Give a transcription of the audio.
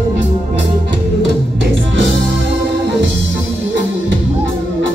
Lo que quiero es.